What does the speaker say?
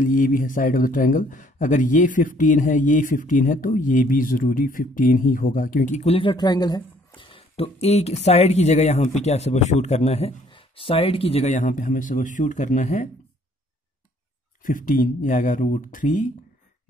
ये भी है side of the triangle. अगर ये 15 है, ये 15 है, तो ये भी ज़रूरी 15 ही होगा क्योंकि इक्विलेटरल ट्रायंगल है। तो एक साइड की जगह यहाँ पे क्या सब्स्टिट्यूट करना है, साइड की जगह यहाँ पे हमें सब्स्टिट्यूट करना है 15, ये आएगा √3।